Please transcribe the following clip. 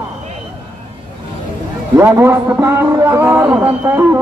Ya, dua setar.